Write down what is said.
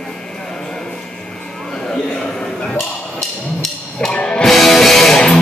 (no speech)